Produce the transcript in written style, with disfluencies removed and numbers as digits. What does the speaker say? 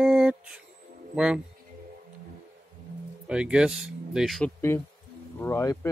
Well, I guess they should be ripe.